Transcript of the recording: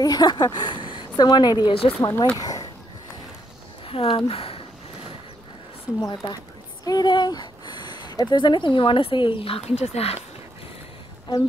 So 180 is just one way. Some more backward skating. If there's anything you want to see, y'all can just ask. I'm